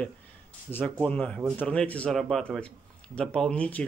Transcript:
Законно в интернете зарабатывать дополнительно.